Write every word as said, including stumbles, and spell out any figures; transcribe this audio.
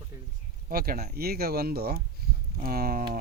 ಕೊಟ್ಟಿದ್ದೀವಿ sir. Okay ಅಣ್ಣ, ಈಗ ಒಂದು ಆ,